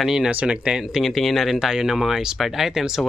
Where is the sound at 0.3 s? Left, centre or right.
Right.